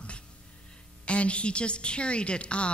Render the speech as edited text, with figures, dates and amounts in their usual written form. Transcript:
And he just carried it up.